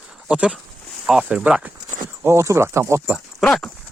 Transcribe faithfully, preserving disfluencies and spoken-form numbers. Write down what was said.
Otur. Aferin, bırak. O otu bırak, tamam, otla. Bırak.